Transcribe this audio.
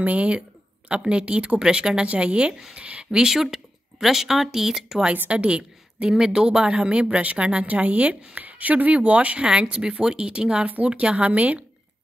हमें अपने टीथ को ब्रश करना चाहिए? We should brush our teeth twice a day. दिन में दो बार हमें ब्रश करना चाहिए। Should we wash hands before eating our food? क्या हमें